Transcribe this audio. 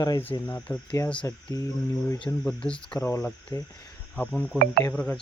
करायचं आहे ना, तर त्यासाठी नियोजनबद्धच करावं लागते. आपण कोणत्याही प्रकारच्या.